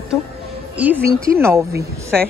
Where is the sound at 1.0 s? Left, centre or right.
Right.